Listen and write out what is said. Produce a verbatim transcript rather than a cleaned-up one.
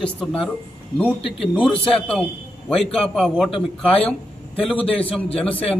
చేస్తున్నారు. నూటికి నూరు శాతం వైకాపా ఓటమి ఖాయం. తెలుగుదేశం, జనసేన.